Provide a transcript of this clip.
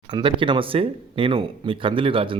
అందరికీ నమస్తే, నేను మీ కందిలి రాజేంద్ర.